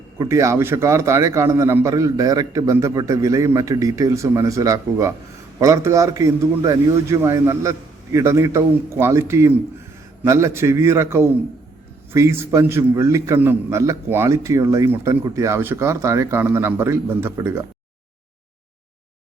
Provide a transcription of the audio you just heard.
കുട്ടിയെ ആവശ്യക്കാർ താഴെ കാണുന്ന നമ്പറിൽ ഡയറക്റ്റ് ബന്ധപ്പെട്ട് വിലയും മറ്റ് ഡീറ്റെയിൽസും മനസ്സിലാക്കുക. വളർത്തുകാർക്ക് എന്തുകൊണ്ട് അനുയോജ്യമായ നല്ല ഇടനീട്ടവും ക്വാളിറ്റിയും നല്ല ചെവിയിറക്കവും ഫേസ് പഞ്ചും വെള്ളിക്കണ്ണും നല്ല ക്വാളിറ്റിയുള്ള ഈ മുട്ടൻകുട്ടിയെ ആവശ്യക്കാർ താഴെ കാണുന്ന നമ്പറിൽ ബന്ധപ്പെടുക.